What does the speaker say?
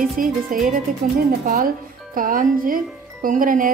Easy. இது செய்கிறதுக்கு வந்து இந்த பால் காஞ்சு பொங்குற நேரம்.